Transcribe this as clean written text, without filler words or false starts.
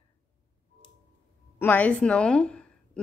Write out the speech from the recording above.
Mas não.